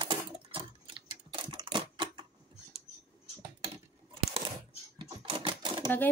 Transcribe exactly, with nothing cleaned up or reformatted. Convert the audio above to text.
Lagay.